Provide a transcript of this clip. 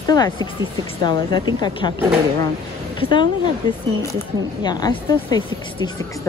Still at $66. I think I calculated wrong because I only have this meat, this meat. Yeah, I still say $66.